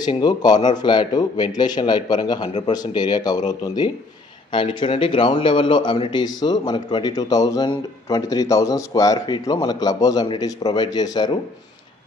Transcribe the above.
Corner flat, ventilation light పరంగా 100% area cover అవుతుంది. And చూడండి, గ్రౌండ్ లెవెల్లో అమ్యూనిటీస్ మనకు 22,000, 23,000 స్క్వేర్ ఫీట్లో మన club house amenities provide చేశారు.